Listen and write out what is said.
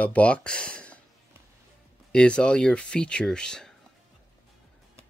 Box is all your features.